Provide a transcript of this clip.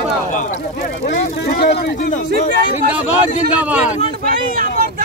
ଜିନ୍ଦାବାଦ, ଜିନ୍ଦାବାଦ।